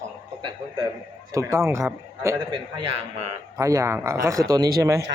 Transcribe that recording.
ของตกแต่งเพิ่มเติมใช่ไหม ถูกต้องครับ ก็จะเป็นผ้ายางมา ผ้ายางอ่ะก็คือตัวนี้ใช่ไหม